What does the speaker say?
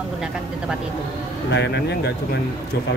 Menggunakan di tempat itu. Layanannya nggak cuma Jokal.